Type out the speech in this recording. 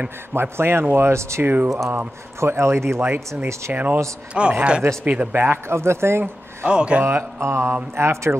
My plan was to put LED lights in these channels and have this be the back of the thing. Oh, okay. But after